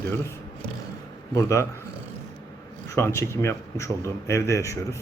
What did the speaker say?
Diyoruz. Burada şu an çekim yapmış olduğum evde yaşıyoruz.